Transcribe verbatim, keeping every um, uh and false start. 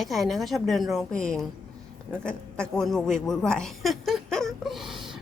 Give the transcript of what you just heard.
ใครนะก็ชอบเดินร้องเพลง แล้วก็ตะโกนโวกเวกโวยวาย